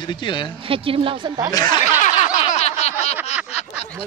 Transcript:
के हो यहाँ? क्रिम लाउँछ नि त।